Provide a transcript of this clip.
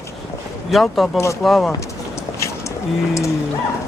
Ялта, Балаклава і.